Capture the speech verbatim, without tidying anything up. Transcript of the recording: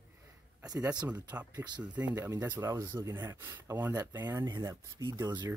I say that's some of the top picks of the thing. That I mean, that's what I was looking at. I wanted that van and that speed dozer.